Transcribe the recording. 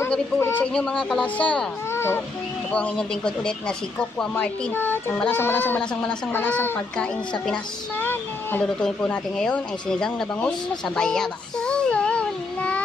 Gabi po ulit sa inyo, mga kalasa. Ito po ang inyong lingkod ulit na si Kokwa Martin ng malasang malasang malasang malasang malasang pagkain sa Pinas. Ang lulutuin po natin ngayon ay sinigang na bangus sa bayabas.